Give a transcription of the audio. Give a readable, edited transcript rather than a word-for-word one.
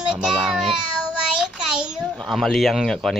เอามาวางนี้ เอาไว้ไก่ลูก เอามาเรียงก่อน